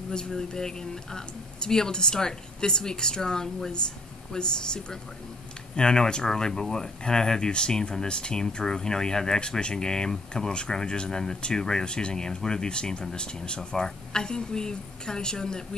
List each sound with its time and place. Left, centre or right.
0.1 s speech: centre